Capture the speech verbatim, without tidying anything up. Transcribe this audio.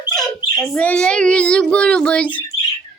Böyle yüzü kurumuş.